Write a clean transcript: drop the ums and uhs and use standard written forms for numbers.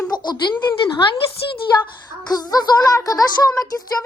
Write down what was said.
Bu Odin Dindin hangisiydi ya? Kızla zorla arkadaş olmak istiyorum.